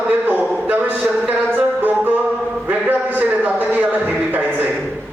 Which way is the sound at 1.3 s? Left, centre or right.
Right.